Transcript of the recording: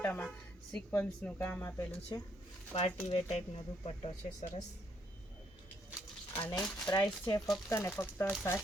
આમાં સિક્વન્સનું કામ આપેલું છે. પાર્ટી વેર ટાઈપનો દુપટ્ટો છે, સરસ. અને પ્રાઇસ છે ફક્ત ને ફક્ત 7.